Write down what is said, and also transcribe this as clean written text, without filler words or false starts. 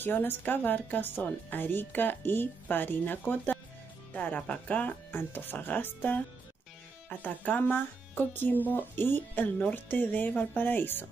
Regiones que abarca son Arica y Parinacota, Tarapacá, Antofagasta, Atacama, Coquimbo y el norte de Valparaíso.